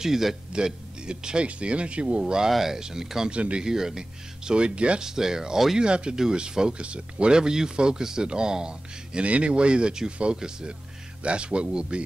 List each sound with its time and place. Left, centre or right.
0.0 s speech: centre
3.3 s speech: right
3.6 s speech: centre
5.0 s speech: centre